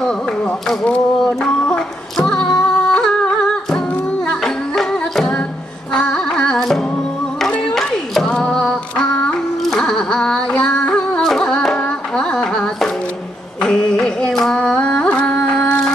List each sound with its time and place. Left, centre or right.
0.7 s female singing: centre
4.7 s music: centre
5.9 s carnatic music: centre
7.4 s a sound: centre
9.7 s music: centre
13.7 s carnatic music: centre